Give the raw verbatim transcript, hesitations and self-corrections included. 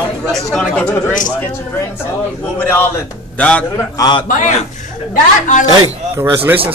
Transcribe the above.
It's gonna get your drinks, get your drinks, and move it all in. That I Bam. That I like. Hey, congratulations.